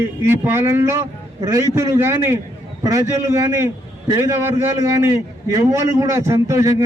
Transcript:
ఈ పాలనలో రైతులు కానీ, ప్రజలు కానీ, పేద వర్గాలు కానీ ఎవ్వరు కూడా సంతోషంగా.